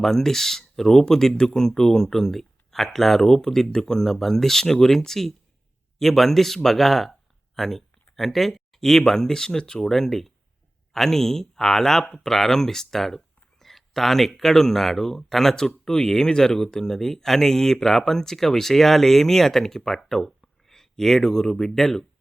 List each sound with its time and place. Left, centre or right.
0.0 s speech: centre
9.8 s speech: centre